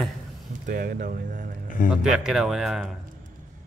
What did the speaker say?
Tòe cái đầu này ra này. Nó tuyệt cái đầu này ra.